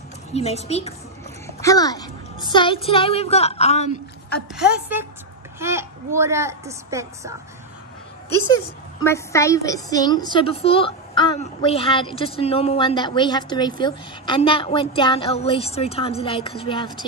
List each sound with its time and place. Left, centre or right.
0.3 s a woman's voice: left
4.6 s a woman's voice: centre
9.0 s a woman's voice: centre